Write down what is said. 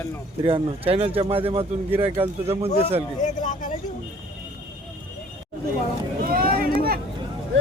93. चॅनलच्या माध्यमातून गिरायकाला तर जमून देसाल की? 1 लाखाला देऊ.